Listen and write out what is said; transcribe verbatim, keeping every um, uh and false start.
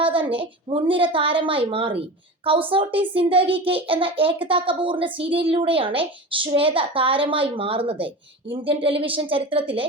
തന്നെ മുൻനിര താരമായി മാറി. കസൗട്ടി സിന്ദഗി കെ എന്ന ഏക്താ കപൂറിന്റെ സീരിയലിലൂടെയാണ് ശ്വേത താരമായി മാറുന്നത്. ഇന്ത്യൻ ടെലിവിഷൻ ചരിത്രത്തിലെ.